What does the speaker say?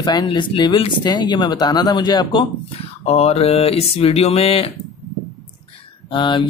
Define list levels थे, ये मैं बताना था मुझे आपको। और इस वीडियो में।